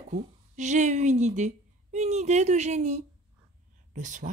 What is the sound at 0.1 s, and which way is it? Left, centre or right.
A woman's voice, right.